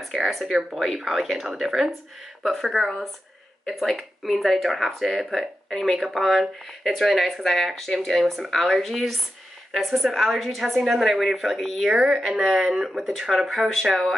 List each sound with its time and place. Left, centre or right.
0.0 s speech: centre
11.9 s speech: centre